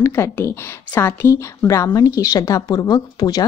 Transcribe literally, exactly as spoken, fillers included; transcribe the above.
कर दे। साथ ही ब्राह्मण की श्रद्धापूर्वक पूजा।